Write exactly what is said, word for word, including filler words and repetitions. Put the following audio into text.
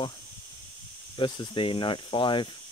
Versus the Note five.